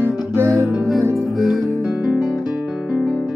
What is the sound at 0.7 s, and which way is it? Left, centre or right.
Music, centre.